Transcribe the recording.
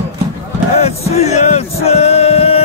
السياسة.